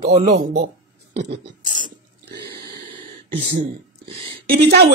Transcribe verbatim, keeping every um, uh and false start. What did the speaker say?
Ọlọ́run gbọ́. Ibi táwọn.